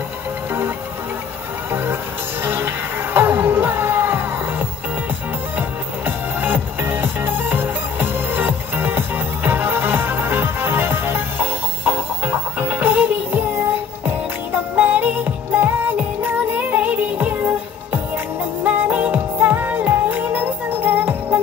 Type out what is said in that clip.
Baby you, 난 이런 말이 많은 오늘. Baby you, 이런 내 맘이 설레이는 순간.